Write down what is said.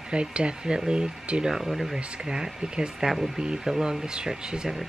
And I definitely do not want to risk that because that will be the longest stretch she's ever